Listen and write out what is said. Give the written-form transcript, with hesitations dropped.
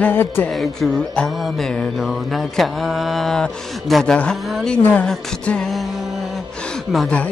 れてく雨の中、だだ張りなくてまだ。